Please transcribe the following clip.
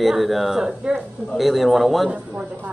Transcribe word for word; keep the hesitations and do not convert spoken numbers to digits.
Created um, Alien one oh one.